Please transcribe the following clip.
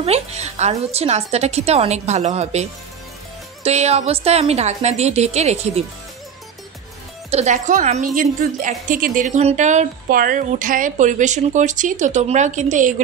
আর হচ্ছে নাস্তাটা খেতে অনেক ভালো হবে। তো এই অবস্থায় আমি ঢাকনা দিয়ে ঢেকে রেখে দিব। তো দেখো আমি কিন্তু 1 থেকে 1.5 ঘন্টার পর উঠায় পরিবেশন করছি। তো তোমরাও কিন্তু এগুলো।